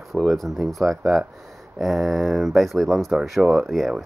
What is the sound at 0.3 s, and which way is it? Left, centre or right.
Speech, centre.